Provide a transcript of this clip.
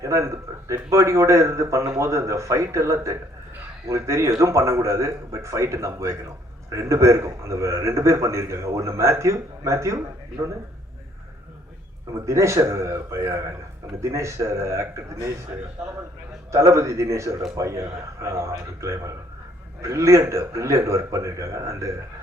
ஏன்னா இந்த டெட் பாடியோட இருந்து பண்ணும்போது அந்த ஃபைட் எல்லாம் உங்களுக்கு தெரியும், எதுவும் பண்ணக்கூடாது, பட் ஃபைட்டை நம்ப வைக்கணும் ரெண்டு பேருக்கும். அந்த ரெண்டு பேர் பண்ணியிருக்காங்க. ஒன்று மேத்யூ, இன்னொன்று நம்ம தினேஷ் சார் பையன், நம்ம தினேஷ் சார் ஆக்டர் தினேஷ், தளபதி தினேஷோட பையன். Brilliant brilliant work பண்ணியிருக்காங்க. அந்த.